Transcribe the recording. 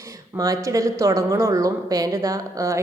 മാറ്റിടൽ തുടങ്ങണുള്ളൂ. Pant ഇതാ.